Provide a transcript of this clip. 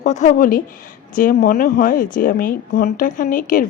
কথা বলি যে মনে হয় যে আমি ঘন্টাখানেকের।